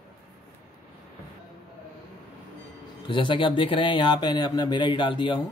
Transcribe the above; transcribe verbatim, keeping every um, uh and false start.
तो जैसा कि आप देख रहे हैं यहाँ पे मैंने अपना मेल आईडी डाल दिया हूँ।